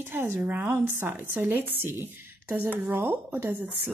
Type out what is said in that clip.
It has round sides. So let's see. Does it roll or does it slide?